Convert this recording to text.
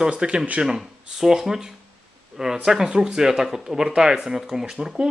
Ось таким чином сохнуть. Ця конструкція так от обертається на такому шнурку.